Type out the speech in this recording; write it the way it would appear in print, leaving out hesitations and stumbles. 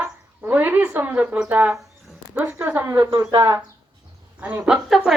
वैरी समजत होता, दुष्ट समजत होता आणि भक्त.